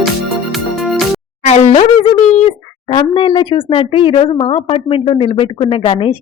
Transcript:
Hello బిజీబీస్, థంబ్నెయిల్లో చూసినట్టు ఈరోజు మా అపార్ట్మెంట్లో నిలబెట్టుకున్న గణేష్.